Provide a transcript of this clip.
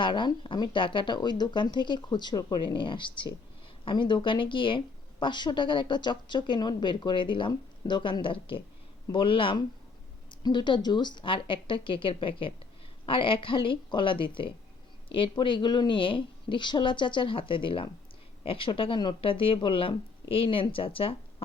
দাঁড়ান, আমি টাকাটা ওই দোকান থেকে খুচরো করে নিয়ে আসছি। আমি দোকানে গিয়ে 500 টাকার একটা চকচকে নোট বের করে দিলাম দোকানদারকে। বললাম দুটা জুস আর একটা কেকের প্যাকেট আর এক হালি কলা দিতে। এরপর এগুলো নিয়ে রিক্সাওয়ালা চাচার হাতে দিলাম। 100 টাকার নোটটা দিয়ে বললাম, এই নেন চাচা।